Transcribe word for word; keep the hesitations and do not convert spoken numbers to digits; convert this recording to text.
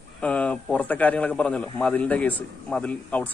പുറത്തെ കാര്യങ്ങളൊക്കെ പറഞ്ഞല്ലോ, മതിലിന്റെ കേസ്, മതിൽ ഔട്ട്.